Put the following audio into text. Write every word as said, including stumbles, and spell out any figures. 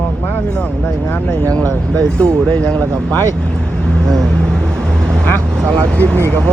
ออกมาพี่น้องได้งานได้หยังละได้ตู้ได้หยังแล้วก็ไป เออ อ่ะสำหรับคลิปนี้ก็